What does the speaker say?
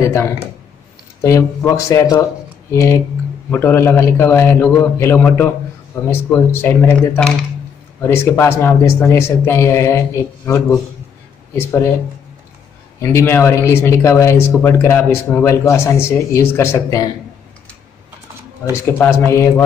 देता हूँ। तो ये बॉक्स है, तो ये एक मोटोरोला का लिखा हुआ है लोगो, हेलो मोटो, और मैं इसको साइड में रख देता हूँ। और इसके पास में आप दोस्तों देख सकते हैं यह है एक नोटबुक, इस पर हिंदी में और इंग्लिश में लिखा हुआ है। इसको पढ़कर आप इस मोबाइल को आसानी से यूज़ कर सकते हैं। और इसके पास में ये एक।